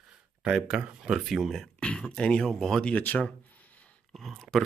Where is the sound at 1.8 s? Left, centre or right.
Centre.